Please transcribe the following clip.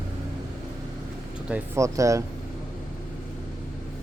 Tutaj fotel.